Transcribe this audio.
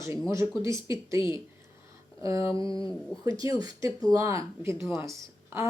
Може, кудись піти, хотів тепла від вас. А